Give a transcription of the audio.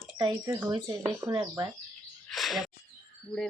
টাইপের হয়েছে, দেখুন একবার। গুড়ের।